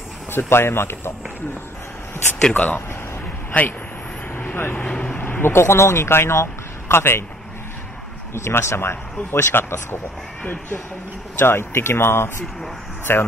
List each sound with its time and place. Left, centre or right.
0.3 s speech: left
2.5 s speech: left
5.0 s speech: left
8.5 s speech: left
11.3 s speech: left